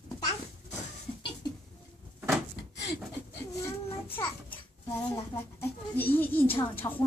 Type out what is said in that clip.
来来来来，哎，你硬唱唱。